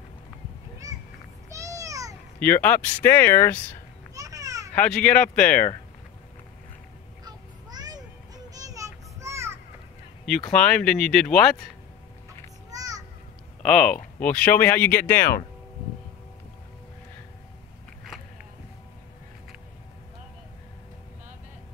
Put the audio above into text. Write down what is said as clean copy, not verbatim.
You're upstairs? Yeah. How'd you get up there? I climbed and then I climbed. You climbed and you did what? I climbed. Oh, well, show me how you get down.